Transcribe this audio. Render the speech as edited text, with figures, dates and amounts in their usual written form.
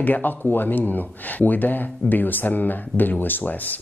أقوى منه، وده بيسمى بالوسواس.